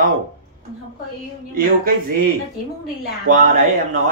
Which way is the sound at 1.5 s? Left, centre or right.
Right.